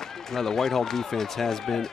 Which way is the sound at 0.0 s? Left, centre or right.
Centre.